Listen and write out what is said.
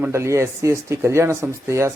ಮಂಡಳಿಯ SC ST ಕಲ್ಯಾಣ ಸಂಸ್ಥೆಯ.